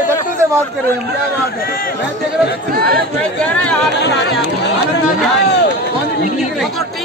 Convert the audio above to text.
बच्चों से बात कर रहे हैं हम, क्या बात है। मैच देख रहे हो? आनंद आ गया। कौन सी टीम जीत रही?